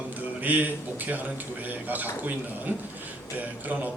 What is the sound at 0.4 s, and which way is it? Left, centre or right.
Speech, right.